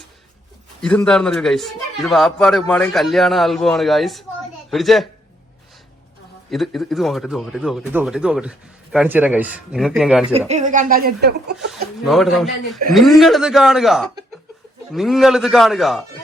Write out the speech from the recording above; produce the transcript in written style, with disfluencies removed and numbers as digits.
ഇതെന്താണെന്നറിയോ guys? ഇത് വാപ്പാടെ ഉമ്മാടെയും കല്യാണ ആൽബമാണ് guys. പിടിച്ചേ. ഇത് ഇത് ഇത് നോക്കട്ടെ, ഇത് നോക്കട്ടെ, ഇത് നോക്കട്ടെ, ഇത് നോക്കട്ടെ, ഇത് നോക്കട്ടെ. കാണിച്ചു തരാം ഗൈസ്, നിങ്ങൾക്ക് ഞാൻ കാണിച്ചു തരാം. ഇത് കണ്ടാ ഞെട്ടും. നോക്കട്ടെ, നോക്കട്ടെ. നിങ്ങളിത് കാണുക, നിങ്ങളിത് കാണുക.